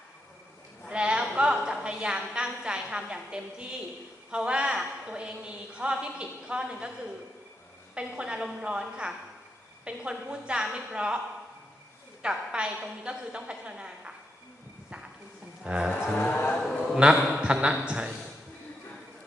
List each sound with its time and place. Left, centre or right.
0.9 s a woman's voice: centre
7.9 s a woman's voice: centre
12.2 s a woman's voice: centre
15.6 s a woman's voice: centre
16.1 s a man's voice: left
17.0 s a man's voice: centre